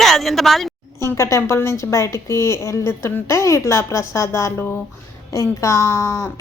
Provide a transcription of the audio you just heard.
ఎంత బాగా. ఇంకా టెంపుల్ నుంచి బయటికి వెళ్తుంటే ఇట్లా ప్రసాదాలు ఇంకా.